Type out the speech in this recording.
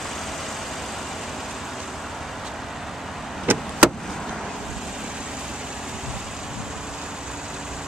(no speech)